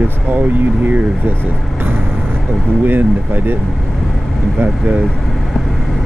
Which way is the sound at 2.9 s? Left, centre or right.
Right.